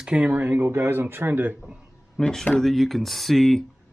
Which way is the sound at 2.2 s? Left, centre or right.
Centre.